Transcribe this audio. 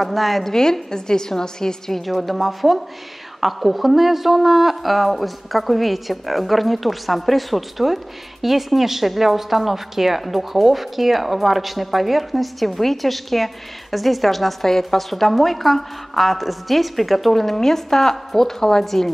Входная дверь, здесь у нас есть видеодомофон, а кухонная зона, как вы видите, гарнитур сам присутствует. Есть ниши для установки духовки, варочной поверхности, вытяжки. Здесь должна стоять посудомойка, а здесь приготовлено место под холодильник.